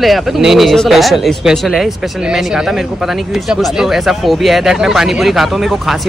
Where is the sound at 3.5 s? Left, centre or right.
Centre.